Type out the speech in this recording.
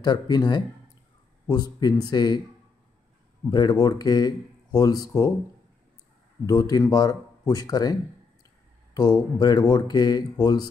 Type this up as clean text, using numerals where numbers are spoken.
Pin है, उस pin से ब्रेडबोर्ड के होल्स को 2-3 बार पुश करें तो ब्रेडबोर्ड के होल्स।